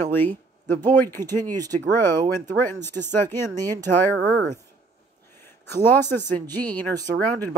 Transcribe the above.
The void continues to grow and threatens to suck in the entire Earth. Colossus and Jean are surrounded